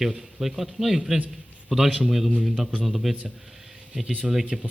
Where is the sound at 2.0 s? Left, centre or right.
Centre.